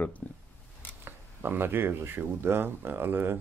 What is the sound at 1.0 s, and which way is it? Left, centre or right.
Speech, right.